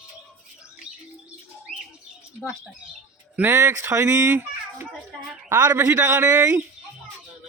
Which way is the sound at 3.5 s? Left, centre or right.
Right.